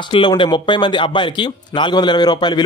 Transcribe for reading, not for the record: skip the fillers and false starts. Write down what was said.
హాస్టల్లో ఉండే 30 మంది అబ్బాయిలకి 420 రూపాయలు.